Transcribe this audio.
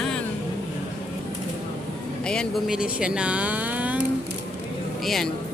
Ayan, bumili siya ng, ayan.